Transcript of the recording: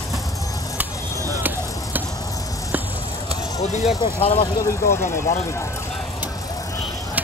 ওদিকে একটা 550 টাকা দিতে ওখানে 12 কেজি।